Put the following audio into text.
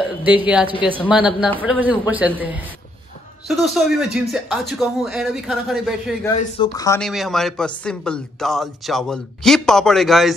देख के आ चुके हैं सामान अपना, फटाफट से ऊपर चलते हैं। सो दोस्तों अभी मैं जिम से आ चुका हूँ एंड अभी खाना खाने बैठ रहे हैं गाइस। तो खाने में हमारे पास सिंपल दाल चावल, ये पापड़ है गाइस।